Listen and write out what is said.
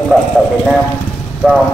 Cộng tại Việt Nam do.